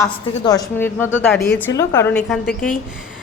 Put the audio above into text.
5 থেকে 10 মিনিট মতো দাঁড়িয়েছিল, কারণ এখান থেকেই।